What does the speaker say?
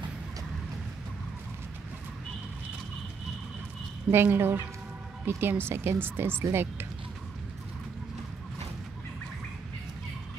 Bangalore PTM second stage lake.